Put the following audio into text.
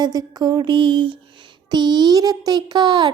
கொடி. தீரத்தை.